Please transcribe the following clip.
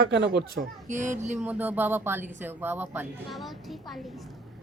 কেন করছো? কেটলির মধ্যে বাবা পালিয়ে গেছে, বাবা পালিয়ে গেছে। বাবা ঠিক পালিয়ে গেছে।